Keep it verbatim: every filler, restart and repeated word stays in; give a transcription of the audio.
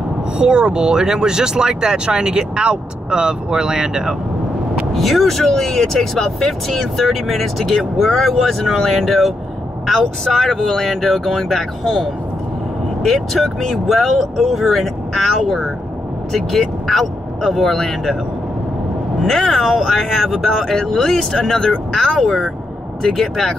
Horrible, and it was just like that trying to get out of Orlando. Usually it takes about fifteen, thirty minutes to get where I was in Orlando, outside of Orlando, going back home. It took me well over an hour to get out of Orlando. Now I have about at least another hour to get back.